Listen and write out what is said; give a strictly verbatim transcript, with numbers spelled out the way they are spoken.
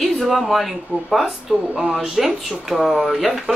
И взяла маленькую пасту, жемчуг. Я в